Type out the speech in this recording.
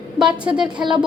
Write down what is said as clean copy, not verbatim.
বাচ্চাদের খেলা।